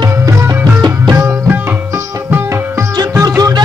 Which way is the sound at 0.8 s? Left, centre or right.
Right.